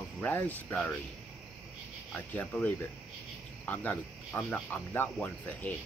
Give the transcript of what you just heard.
Of raspberry. I can't believe it. I'm not one for hate.